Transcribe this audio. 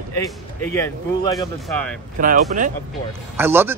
Again, bootleg of the time. Can I open it? Of course. I love that.